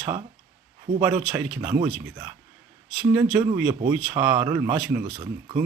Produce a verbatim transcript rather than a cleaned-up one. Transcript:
후발효차 이렇게 나누어집니다. 십 년 전후에 보이차를 마시는 것은